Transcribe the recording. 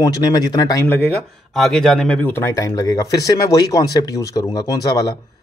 पहुंचने में जितना टाइम लगेगा, आगे जाने में भी उतना ही टाइम लगेगा। फिर से मैं वही कॉन्सेप्ट यूज करूंगा, कौन सा वाला?